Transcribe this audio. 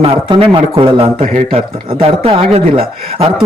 ಅರ್ಥನೇ ಮಾಡ್ಕೊಳ್ಳಲ್ಲ ಅಂತ ಹೇಳ್ತಾ ಇರ್ತಾರೆ. ಅದು ಅರ್ಥ ಆಗೋದಿಲ್ಲ. ಅರ್ಥ.